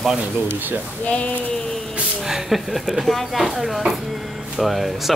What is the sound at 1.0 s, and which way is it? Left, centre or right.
Speech, left.